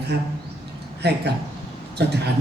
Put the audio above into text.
ครับ ให้กับสถาน